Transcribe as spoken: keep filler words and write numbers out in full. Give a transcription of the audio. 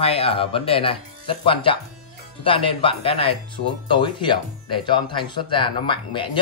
Hay ở vấn đề này rất quan trọng, chúng ta nên vặn cái này xuống tối thiểu để cho âm thanh xuất ra nó mạnh mẽ nhất.